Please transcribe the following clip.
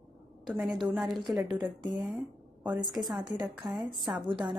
तो मैंने 2 नारियल के लड्डू रख दिए हैं और इसके साथ ही रखा है साबूदाना।